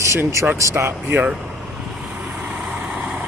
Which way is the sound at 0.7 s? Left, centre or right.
Right.